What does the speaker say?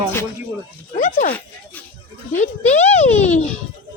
বুঝেছো দিদি?